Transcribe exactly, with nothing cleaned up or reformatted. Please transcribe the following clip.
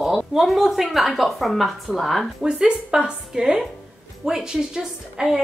One more thing that I got from Matalan was this basket, which is just a